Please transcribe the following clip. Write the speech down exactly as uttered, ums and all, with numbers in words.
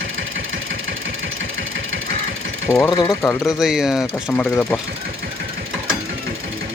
போடுறத விட கழுறது கஷ்டமாக இருக்குதப்பா.